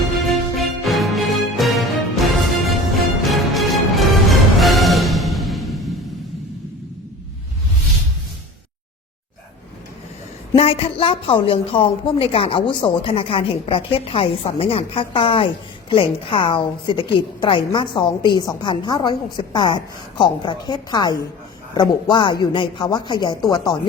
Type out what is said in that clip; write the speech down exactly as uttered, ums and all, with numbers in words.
นายทัตลาภเผ่าเหลืองทองผู้อำนวยการอาวุโสธนาคารแห่งประเทศไทยสำนักงานภาคใต้แถลงข่าวเศรษฐกิจไตรมาส สอง ปี สองพันห้าร้อยหกสิบแปด ของประเทศไทย ระบุว่าอยู่ในภาวะขยายตัวต่อเนื่อง